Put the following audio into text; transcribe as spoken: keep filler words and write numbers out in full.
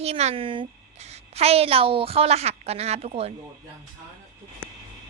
ที่มันให้เราเข้ารหัสก่อนนะครับทุกคน โหลดอย่างช้านะทุก